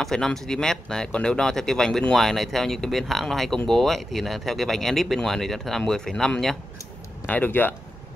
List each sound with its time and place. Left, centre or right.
0.0 s speech: centre
7.2 s speech: left